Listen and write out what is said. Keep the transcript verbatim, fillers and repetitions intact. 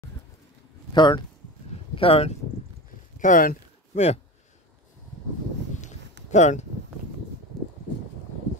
Karen, Karen, Karen, come here. Karen.